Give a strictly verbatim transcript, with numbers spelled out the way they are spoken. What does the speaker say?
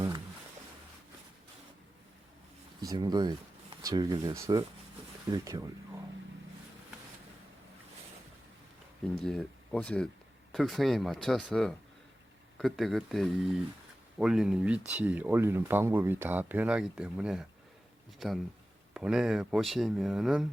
이 정도의 절개를 해서 이렇게 올리고, 이제 옷의 특성에 맞춰서 그때그때 이 올리는 위치, 올리는 방법이 다 변하기 때문에 일단 보내 보시면은.